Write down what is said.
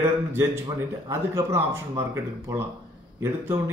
Judge பண்ணிவிட்டு அதுக்கப்புறம் option மார்க்கெட்டுக்கு போகலாம். எடுத்த உடனே.